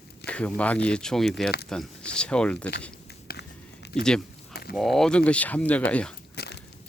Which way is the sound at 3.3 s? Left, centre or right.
Left.